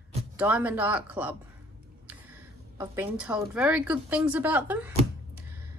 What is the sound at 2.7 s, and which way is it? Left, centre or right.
A woman's voice, centre.